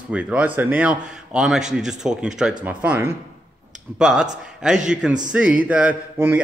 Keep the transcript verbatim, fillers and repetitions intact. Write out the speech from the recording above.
With, right? So now I'm actually just talking straight to my phone. But as you can see that when we